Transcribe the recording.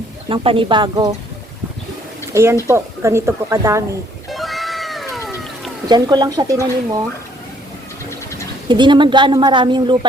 Ng panibago. Ayan po, ganito po kadami. Diyan ko lang siya tinanim mo. Hindi naman gaano marami yung lupa.